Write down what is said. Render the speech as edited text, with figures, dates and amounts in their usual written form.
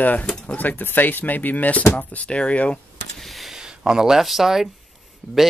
Looks like the face may be missing off the stereo. On the left side, big.